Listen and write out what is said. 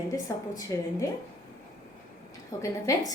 Support చేయండి. ఓకేనా friends?